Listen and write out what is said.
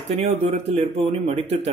எத்தனையோ தூரத்தில் இருப்பவனையும் அடித்துத்.